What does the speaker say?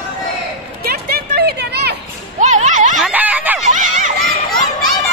Captain tu hi de ne. Oi, oi, oi. Ande, ande.